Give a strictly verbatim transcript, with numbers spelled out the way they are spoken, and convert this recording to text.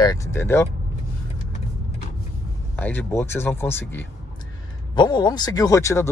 Certo, entendeu? Aí de boa que vocês vão conseguir. Vamos, vamos seguir a rotina do